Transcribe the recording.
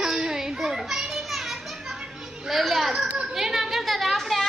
લઈ લે. એના કરતા તો આપણે.